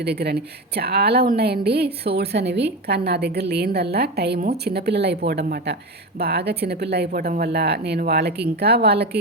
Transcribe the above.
దగ్గరని. చాలా ఉన్నాయండి సోర్స్ అనేవి. కానీ నా దగ్గర లేనిదల్లా టైము చిన్నపిల్లలు అయిపోవడం అన్నమాట. బాగా చిన్నపిల్లలు అయిపోవడం వల్ల నేను వాళ్ళకి ఇంకా వాళ్ళకి.